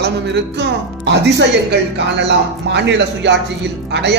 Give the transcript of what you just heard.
இருக்கும். அதிசயங்கள் காணலாம் மாநில சுயாட்சியில்.